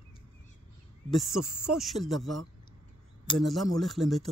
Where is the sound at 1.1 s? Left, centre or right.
Centre.